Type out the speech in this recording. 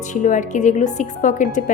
ছিল আর কি, যেগুলো 6 পকেট যে।